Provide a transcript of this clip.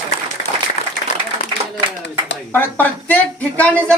प्रत्येक ठिकाणी जर.